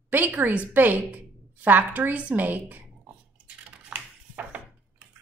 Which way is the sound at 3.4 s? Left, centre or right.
Centre.